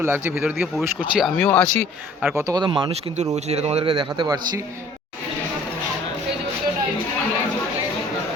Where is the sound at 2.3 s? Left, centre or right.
Right.